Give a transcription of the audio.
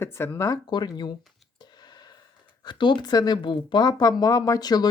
Це на корню. Хто б це не був, папа, мама, чоловік.